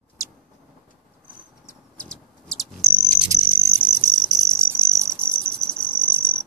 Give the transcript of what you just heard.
(no speech)